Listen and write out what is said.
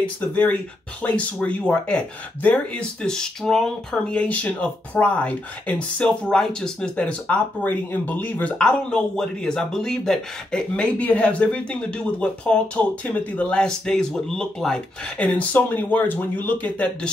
The very place where you are at. There is this strong permeation of pride and self-righteousness that is operating in believers. I don't know what it is. I believe that maybe it has everything to do with what Paul told Timothy the last days would look like. And in so many words, when you look at that